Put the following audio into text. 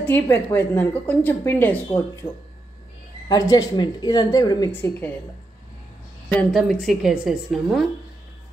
తీపి ఎక్కువైతుంది అనుకో కొంచెం పిండి వేసుకోవచ్చు, అడ్జస్ట్మెంట్. ఇదంతా ఇప్పుడు మిక్సీకి వేయాలి. ఇదంతా మిక్సీకి వేసేసినాము.